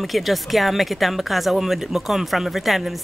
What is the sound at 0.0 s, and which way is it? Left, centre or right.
Speech, centre.